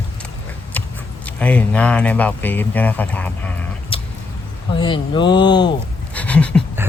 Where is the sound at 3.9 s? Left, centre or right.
Centre.